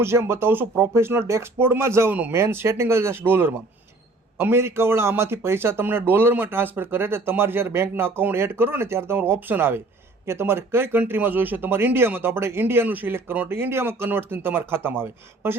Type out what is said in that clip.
જેમ બતાવું છું, પ્રોફેશનલ ડેશબોર્ડમાં જવાનું, મેન સેટિંગ જ ડોલરમાં. અમેરિકાવાળા આમાંથી પૈસા તમને ડોલરમાં ટ્રાન્સફર કરે, એટલે તમારે જ્યારે બેંકના અકાઉન્ટ એડ કરો ને ત્યારે તમારું ઓપ્શન આવે કે તમારે કઈ કન્ટ્રીમાં જોઈશે. તમારે ઇન્ડિયામાં, તો આપણે ઇન્ડિયાનું સિલેક્ટ કરવાનું, એટલે ઇન્ડિયામાં કન્વર્ટ થઈને તમારા ખાતામાં આવે. પછી.